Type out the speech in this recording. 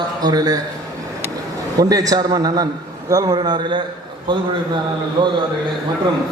அவர்களே, ஒன்றிய சேர்மன் அண்ணன் வேல்முருகன் அவர்களே, பொதுக்குழு லோகு அவர்களே மற்றும்.